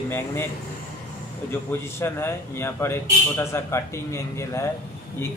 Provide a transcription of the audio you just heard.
Magnet जो position है, यहाँ पर एक छोटा सा कटिंग एंगल है। ये।